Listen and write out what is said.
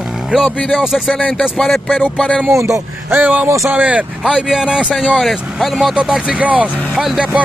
Los videos excelentes para el Perú, para el mundo. Vamos a ver, ahí vienen, señores, el Mototaxi Cross, el deporte.